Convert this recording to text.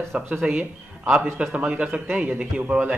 सबसे सही है, आप इसका इस्तेमाल कर सकते हैं। ये देखिए ऊपर वाला।